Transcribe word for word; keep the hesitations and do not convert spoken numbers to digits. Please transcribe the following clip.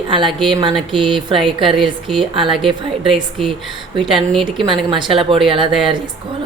అలాగే మనకి ఫ్రై కర్రీస్కి, అలాగే ఫ్రైడ్ రైస్కి, వీటన్నిటికీ మనకి మసాలా పొడి ఎలా తయారు చేసుకోవాలో.